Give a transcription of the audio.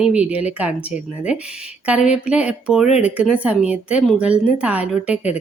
ഈ വീഡിയോയിൽ കാണിച്ചു തരുന്നത്. കറിവേപ്പില എപ്പോഴും എടുക്കുന്ന സമയത്ത് മുകളിൽ നിന്ന് താഴോട്ടേക്ക്.